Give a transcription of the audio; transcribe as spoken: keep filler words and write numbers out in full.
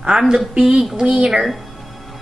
I'm the big winner.